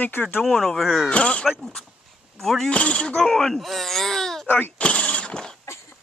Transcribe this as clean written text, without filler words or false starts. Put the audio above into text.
Think you're doing over here? Huh? Where do you think you're going? Hey.